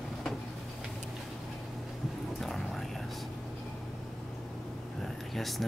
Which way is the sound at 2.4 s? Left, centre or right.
Centre.